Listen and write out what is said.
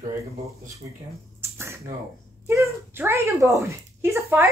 Dragon boat this weekend? No. He doesn't dragon boat. He's a fire.